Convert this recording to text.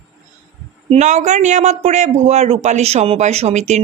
নওগাঁর নিয়ামতপুরে ভুয়া রূপালী সমবায় সমিতির